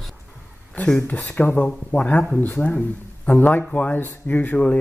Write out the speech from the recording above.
To discover what happens then. And likewise, usually.